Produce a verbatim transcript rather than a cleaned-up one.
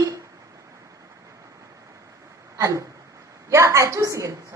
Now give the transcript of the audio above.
L या H O C L.